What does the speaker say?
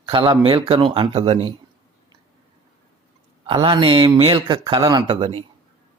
కల మేల్కను అంటదని, అలానే మేల్క కలనంటదని.